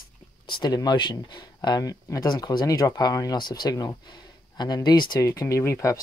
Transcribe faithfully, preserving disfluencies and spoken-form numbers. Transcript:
still in motion. Um, it doesn't cause any dropout or any loss of signal. And then these two can be repurposed.